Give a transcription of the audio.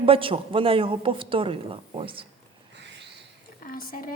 Бачок, вона його повторила. Ось. А.